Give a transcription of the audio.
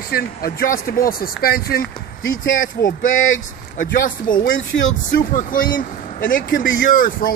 Adjustable suspension, detachable bags, adjustable windshield, super clean, and it can be yours for